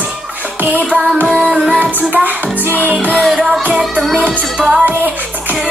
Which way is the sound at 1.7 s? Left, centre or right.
Right.